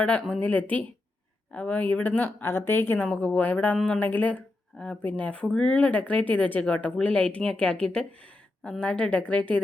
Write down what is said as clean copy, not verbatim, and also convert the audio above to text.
മുന്നിലെത്തി. അപ്പോൾ ഇവിടുന്ന് അകത്തേക്ക് നമുക്ക് പോകാം. ഇവിടെ ആണെന്നുണ്ടെങ്കിൽ പിന്നെ ഫുള്ള് ഡെക്കറേറ്റ് ചെയ്ത് വെച്ചേക്കാം കേട്ടോ. ഫുള്ള് ലൈറ്റിംഗ് ഒക്കെ ആക്കിയിട്ട് നന്നായിട്ട് ഡെക്കറേറ്റ് ചെയ്ത്.